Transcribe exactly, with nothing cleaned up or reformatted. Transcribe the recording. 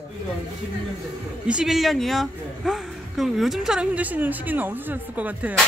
이십일 년 됐어요. 이십일 년이요? 네. 그럼 요즘처럼 힘드신 시기는 없으셨을 것 같아요.